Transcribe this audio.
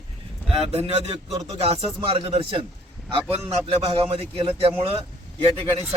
धन्यवाद व्यक्त करतो की असंच मार्गदर्शन आपण आपल्या भागामध्ये केलं, त्यामुळं या ठिकाणी.